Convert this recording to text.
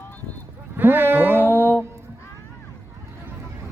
ถูก